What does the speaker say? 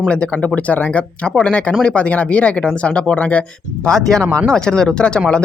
ரூம்லேருந்து கண்டுபிடிச்சிடுறாங்க. அப்போ உடனே கண்மணி பார்த்தீங்கன்னா வீரா கிட்ட வந்து சண்டை போடுறாங்க. பாத்தியா நம்ம அண்ணன் வச்சிருந்த ருத்ராட்ச மாலை வந்து.